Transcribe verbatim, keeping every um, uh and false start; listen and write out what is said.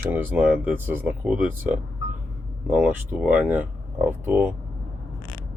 Ще не знаю, де це знаходиться. Налаштування авто.